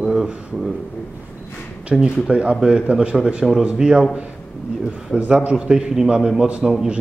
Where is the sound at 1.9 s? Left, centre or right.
Centre.